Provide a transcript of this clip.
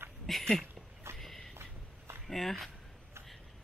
Yeah.